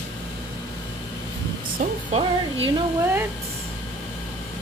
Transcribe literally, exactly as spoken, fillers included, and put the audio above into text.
So far, you know what?